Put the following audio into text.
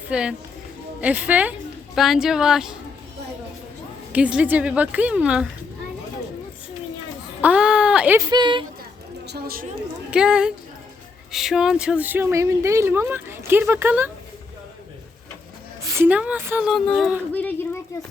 Sen. Efe, bence var. Gizlice bir bakayım mı? Aa Efe. Çalışıyor mu? Gel. Şu an çalışıyor mu emin değilim ama gel bakalım. Sinema salonu. Ayakkabıyla girmek yasak.